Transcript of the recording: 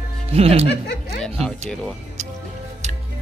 មានឲ្យជារស់។